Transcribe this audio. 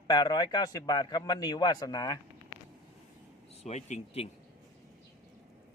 890 บาทครับมณีวาสนา สวยจริง ๆ